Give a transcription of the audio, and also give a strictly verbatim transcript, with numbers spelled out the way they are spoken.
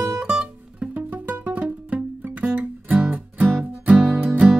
(no speech)